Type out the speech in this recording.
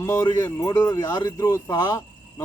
ನಮ್ಮವರಿಗೆ ನೋಡಿರೋರು ಯಾರಿದ್ರೂ ಸಹ.